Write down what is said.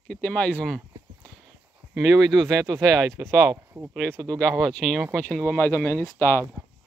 Aqui tem mais um. R$ 1.200, pessoal. O preço do garrotinho continua mais ou menos estável.